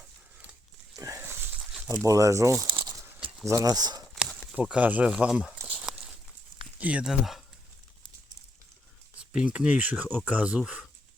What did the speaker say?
Albo leżą. Zaraz pokażę Wam jeden z piękniejszych okazów.